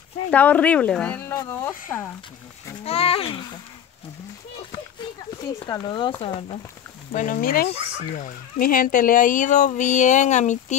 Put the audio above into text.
Está horrible, ¿va? Es lodosa. Sí, está lodosa, ¿verdad? Bueno, miren, mi gente, le ha ido bien a mi tío.